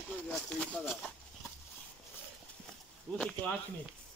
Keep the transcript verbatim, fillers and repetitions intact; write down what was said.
Jak to vypadá. Skúsi kláčmi.